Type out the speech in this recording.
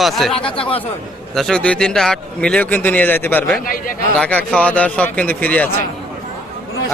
আছে। দর্শক, দুই তিনটা হাট মিলেও কিন্তু নিয়ে যাইতে পারবেন। টাকা খাওয়া দাওয়া সব কিন্তু ফ্রি আছে।